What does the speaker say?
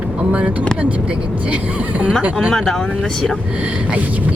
엄마는 통편집 되겠지? 엄마? 엄마 나오는 거 싫어? 아이.